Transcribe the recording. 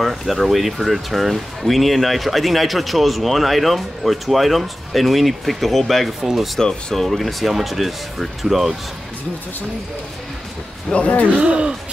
That are waiting for their turn. Weenie and Nitro. I think Nitro chose one item or two items, and Weenie picked the whole bag full of stuff. So we're going to see how much it is for two dogs. Is he going to touch something? No, don't do that.